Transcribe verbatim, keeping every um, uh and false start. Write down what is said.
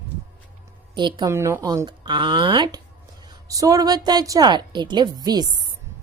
એકમનો અંક આઠ, સોળ વત્તા ચાર એટલે વીસ.